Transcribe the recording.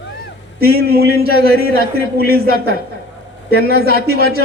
तीन मुलींच्या घरी रात्री पोलीस जातात, त्यांना जातीवाचक.